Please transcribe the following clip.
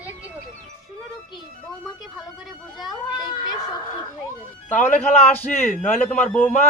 কি হবে? শুনো রুকি, বৌমাকে ভালো করে বোঝাও, দেখবে সব ঠিক হয়ে যাবে। তাহলে খালা আসি, নইলে তোমার বৌমা।